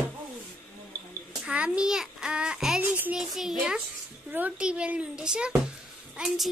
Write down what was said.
हामी एलिसले चाहिँ यहाँ रोटी बेल्नु हुँदैछ। अनि।